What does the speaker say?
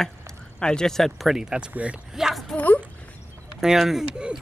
I just said pretty, that's weird. Yes, boo. And